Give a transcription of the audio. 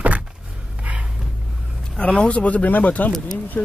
I don't know who's supposed to bring my button, but.